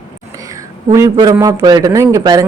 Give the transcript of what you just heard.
உள்புறமாக போயிடணும். இங்கே பாருங்கள்.